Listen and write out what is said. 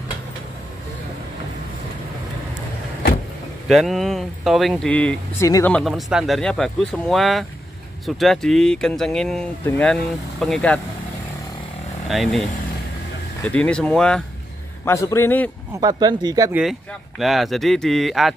Dan towing di sini teman-teman standarnya bagus, semua sudah dikencengin dengan pengikat. Nah ini, jadi ini semua Mas Supri ini 4 ban diikat nggih. Nah, jadi di